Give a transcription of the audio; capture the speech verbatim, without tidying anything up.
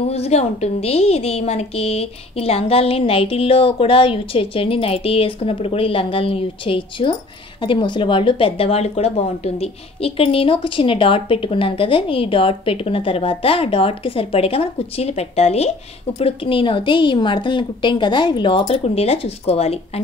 లూజ్గా ఉంటుంది. ఇది మనకి ఈ లంగాల్ని నైటీల్లో కూడా యూజ్ చేయొచ్చండి. నైటీ వేసుకున్నప్పుడు కూడా ఈ లంగాల్ని యూజ్ చేయొచ్చు. అది ముసలి వాళ్ళు పెద్దవాళ్ళు కూడా బాగుంటుంది. ఇక్కడ నేను ఒక చిన్న డాట్ పెట్టుకున్నాను కదా, ఈ డాట్ పెట్టుకున్న తర్వాత ఆ డాట్కి సరిపడగా మనం కుర్చీలు పెట్టాలి. ఇప్పుడు నేనైతే ఈ మడతలను కుట్టాం కదా, ఇవి లోపలికి ఉండేలా చూసుకోవాలి.